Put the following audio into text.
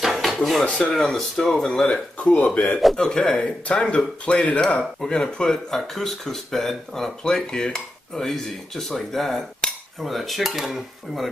We want to set it on the stove and let it cool a bit. Okay, time to plate it up. We're going to put our couscous bed on a plate here. Real easy, just like that. And with our chicken, we want to